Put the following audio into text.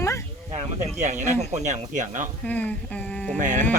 ย่างมาเที่ยงๆ อย่างนั้น ของคนย่างมาเที่ยงเนาะ ผู้แม่นะ